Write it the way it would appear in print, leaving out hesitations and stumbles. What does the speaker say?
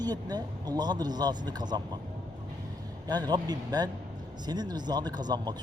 Niyet ne? Allah'ın rızasını kazanmak. Yani Rabbim ben senin rızanı kazanmak.